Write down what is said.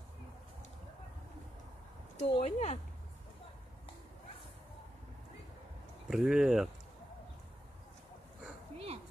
Тоня? Привет. Нет.